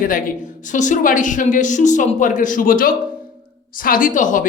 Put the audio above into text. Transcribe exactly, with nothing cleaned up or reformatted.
থাকি। শ্বশুরবাড়ির সঙ্গে সুসম্পর্কের শুভযোগ সাধিত হবে।